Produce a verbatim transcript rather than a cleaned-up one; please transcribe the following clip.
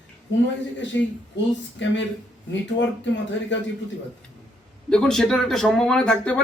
কোনো এক জায়গায় সেই কোল স্ক্যামের নেটওয়ার্ককে মাথায় রেখে আজকে প্রতিবাদ। দেখুন, সেটার একটা সম্ভাবনা থাকতে পারে।